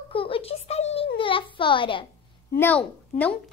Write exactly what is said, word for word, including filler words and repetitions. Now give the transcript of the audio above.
O dia está lindo lá fora. Não, não.